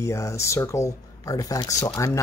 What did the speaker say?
circle artifacts, so I'm not.